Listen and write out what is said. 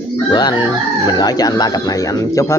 Bữa anh mình gửi cho anh ba cặp này anh chốt hết.